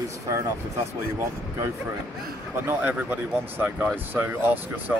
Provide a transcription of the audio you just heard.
Fair enough, if that's what you want, go for it. But not everybody wants that, guys, so ask yourself.